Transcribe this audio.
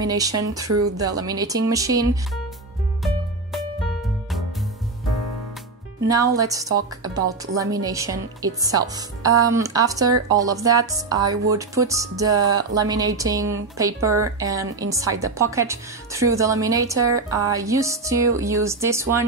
Lamination through the laminating machine. Now let's talk about lamination itself. After all of that, I would put the laminating paper and inside the pocket through the laminator. I used to use this one.